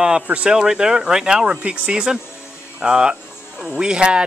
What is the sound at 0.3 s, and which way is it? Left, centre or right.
Speech, right.